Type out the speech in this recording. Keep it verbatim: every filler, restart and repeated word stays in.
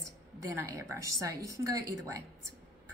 Then I airbrush. So you can go either way. It's